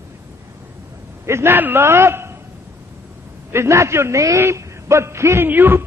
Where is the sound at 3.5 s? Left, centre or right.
Right.